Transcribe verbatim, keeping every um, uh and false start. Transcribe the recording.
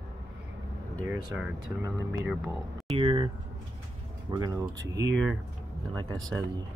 There's our ten millimeter bolt. Here, we're gonna go to here, and like I said,